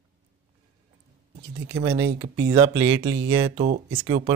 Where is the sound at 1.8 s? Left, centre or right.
Centre.